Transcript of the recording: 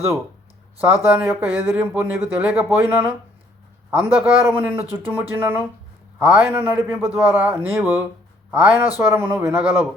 సాతాను యొక్క ఎదిరింపు నీకు తెలియకపోయినను, అంధకారము నిన్ను చుట్టుముట్టినను, ఆయన నడిపింపు ద్వారా నీవు ఆయన స్వరమును వినగలవు.